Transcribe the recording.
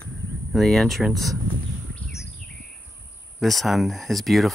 In the entrance. This one is beautiful.